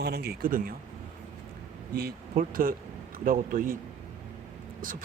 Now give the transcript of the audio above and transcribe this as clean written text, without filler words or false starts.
하는 게 있거든요. 이 볼트라고 또 이.